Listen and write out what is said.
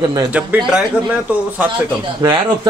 करना है, जब भी ड्राई करना है तो 7 से कम। ड्रायर।